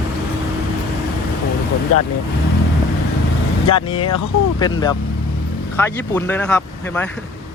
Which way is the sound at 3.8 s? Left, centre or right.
Centre.